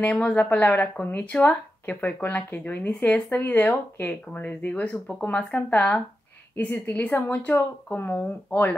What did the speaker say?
Tenemos la palabra konnichiwa, que fue con la que yo inicié este video, que como les digo es un poco más cantada y se utiliza mucho como un hola.